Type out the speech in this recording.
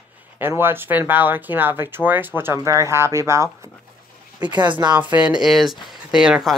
In which Finn Balor came out victorious, which I'm very happy about, because now Finn is the